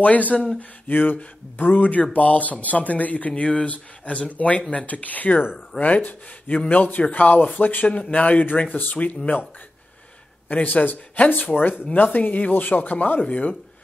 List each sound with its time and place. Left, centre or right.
0.0 s speech: left
0.6 s speech: left
10.5 s speech: left